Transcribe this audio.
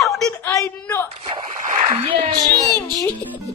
How did I not? Yeah. GG.